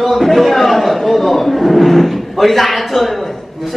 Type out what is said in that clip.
Thôi đi ra nó chơi rồi.